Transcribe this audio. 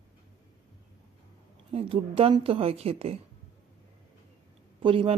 মানে দুর্দান্ত হয় খেতে। পরিমাণ।